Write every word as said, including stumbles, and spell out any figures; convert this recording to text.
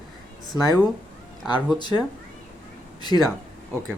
স্নায়ু আর হচ্ছে শিরা। ওকে।